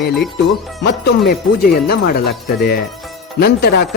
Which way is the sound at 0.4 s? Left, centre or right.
Left.